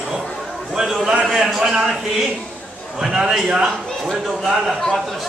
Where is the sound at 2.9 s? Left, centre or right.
Centre.